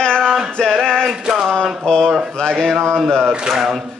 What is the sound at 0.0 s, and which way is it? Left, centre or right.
Male singing, centre.